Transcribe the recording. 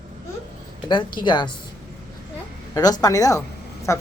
এটা কি গাছ? রোজ পানি দাও। সব।